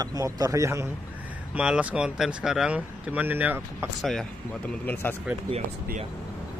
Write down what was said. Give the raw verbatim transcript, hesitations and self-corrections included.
Motor yang malas konten sekarang, cuman ini aku paksa ya buat teman-teman subscribeku yang setia.